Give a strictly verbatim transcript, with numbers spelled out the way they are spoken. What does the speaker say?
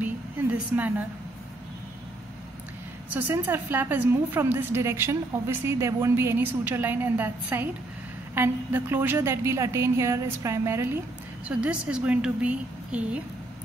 Be in this manner. So since our flap has moved from this direction, obviously there won't be any suture line in that side, and the closure that we'll attain here is primarily, so this is going to be A.